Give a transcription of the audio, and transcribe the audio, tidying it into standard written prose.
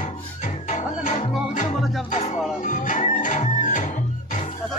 अरे ना ब्लॉग ना बड़ा जबरदस्त वाला।